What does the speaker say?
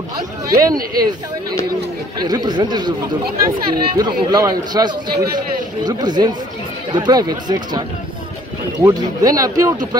Then, as a representative of the Beautiful Bulawayo Trust, which represents the private sector, would then appeal to